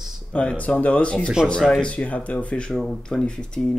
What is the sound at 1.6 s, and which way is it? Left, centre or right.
Speech, centre.